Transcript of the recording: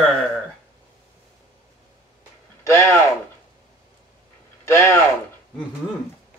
Down. Down. Mm-hmm.